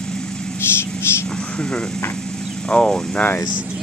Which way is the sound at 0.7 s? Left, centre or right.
Left.